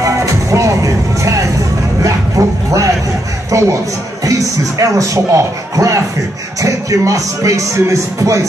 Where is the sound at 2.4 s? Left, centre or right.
Right.